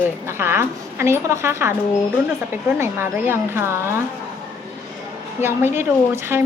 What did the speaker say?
นะคะ อันนี้คุณลูกค้าค่ะดูรุ่นดูสเปครุ่นไหนมาหรือยังคะ ยังไม่ได้ดูใช่